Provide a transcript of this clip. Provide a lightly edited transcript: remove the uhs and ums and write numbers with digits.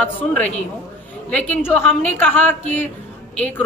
सुन रही हूँ, लेकिन जो हमने कहा कि एक।